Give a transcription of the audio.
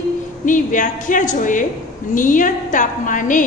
ની વ્યાખ્યા જોઈએ. નિયત તાપમાને.